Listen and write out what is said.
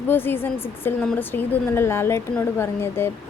Boss season 6-ൽ നമ്മുടെ ശ്രീതു എന്നുള്ള ലാലേട്ടനോട് പറഞ്ഞത്.